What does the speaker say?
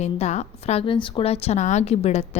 Fragrance ಕೂಡ ಚೆನ್ನಾಗಿ ಬಿಡುತ್ತೆ.